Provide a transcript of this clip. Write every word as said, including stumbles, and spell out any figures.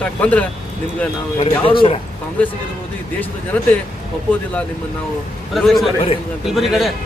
ಬಂದ್ರೆ ನಿಮ್ಗೆ ನಾವು ಯಾರು ಕಾಂಗ್ರೆಸ್ ಇರ್ಬೋದು, ಈ ದೇಶದ ಜನತೆ ಒಪ್ಪೋದಿಲ್ಲ. ನಿಮ್ಮನ್ನು ನಾವು ವಿರೋಧ ಮಾಡ್ತೀವಿ ನಿಮ್ಗೆ ಅಂತ.